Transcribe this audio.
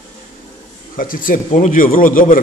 HTC je ponudio vrlo dobar